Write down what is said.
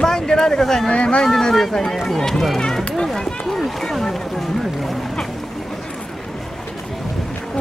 前に出ないでくださいね。前に出ないでくださいね。